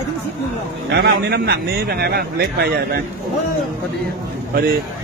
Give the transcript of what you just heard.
ยังไงบ้างวันนี้น้ำหนักนี้เป็นไงบ้างเล็กไปใหญ่ไป พอดี พอดี